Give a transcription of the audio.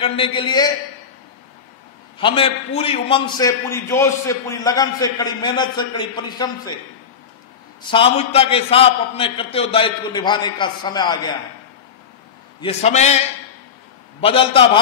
करने के लिए हमें पूरी उमंग से, पूरी जोश से, पूरी लगन से, कड़ी मेहनत से, कड़ी परिश्रम से, सामूहिकता के साथ अपने कर्तव्य दायित्व को निभाने का समय आ गया है। ये समय बदलता।